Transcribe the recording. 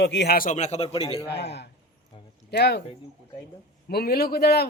કી હાસો હમણાં ખબર પડી જાય. હા. ત્યાં હું મેલું કુદડા.